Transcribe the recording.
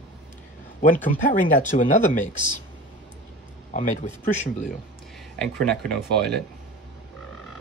When comparing that to another mix I made with Prussian blue and quinacridone violet,